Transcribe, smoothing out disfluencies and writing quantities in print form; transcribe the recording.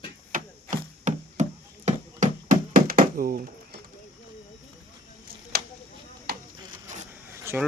তো চলো।